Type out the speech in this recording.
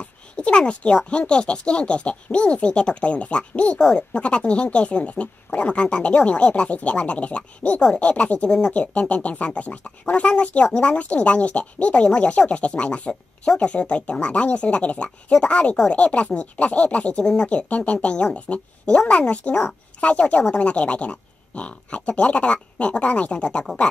1番の式を変形して、式変形して、b について解くというんですが、b イコールの形に変形するんですね。これはもう簡単で、両辺を a プラス1で割るだけですが、b イコール a プラス1分の9、点点点3としました。この3の式を2番の式に代入して、b という文字を消去してしまいます。消去するといっても、まあ代入するだけですが、すると r イコール a プラス2プラス a プラス1分の9、点点点4ですね。で、4番の式の最小値を求めなければいけない。はい。ちょっとやり方がね、わからない人にとっては、ここから。